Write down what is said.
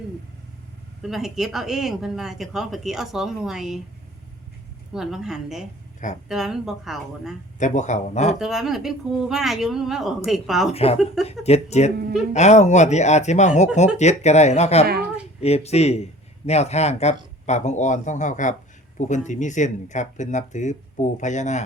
เพิ่นว่าให้เก็บเอาเองเพิ่นว่าเจ้าของไปเก็บเอาสองหน่วยงวดบางหันเด้ ครับ แต่ว่ามันบ่เข้านะ แต่บ่เข้าเนาะ เออแต่ว่ามันก็เป็นครูมาอยู่มันมาออกเลขเป่า ครับ77อ้าวงวดนี้อาจสิมา667ก็ได้เนาะครับ ค่ะ FC แนวทางครับป่าบางอ่อนของเฮาครับ ผู้เพิ่นที่มีเส้นครับเพิ่นนับถือปู่พญานาค